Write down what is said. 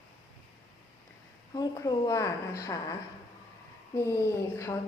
ห้องครัวนะคะ มีเคาน์